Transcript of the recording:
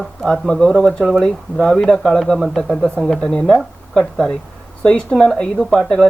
ಆತ್ಮಗೌರವ ಚಳವಳಿ, ದ್ರಾವಿಡ ಕಾಳಗಂ ಅಂತಕ್ಕಂಥ ಸಂಘಟನೆಯನ್ನು ಕಟ್ತಾರೆ. ಸೊ ಇಷ್ಟು ನಾನು ಐದು ಪಾಠಗಳನ್ನು.